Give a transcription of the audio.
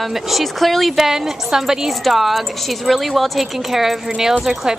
She's clearly been somebody's dog. She's really well taken care of. Her nails are clipped.